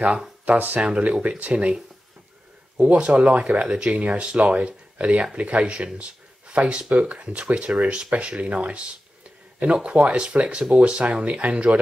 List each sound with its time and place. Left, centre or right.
0.5 s speech: right
0.7 s speech: right
2.8 s speech: right